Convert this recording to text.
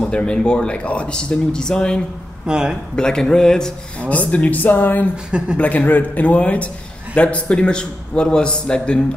Of their main board, like, oh, this is the new design, All right. black and red. This is the new design, black and red and white. That's pretty much what was like the.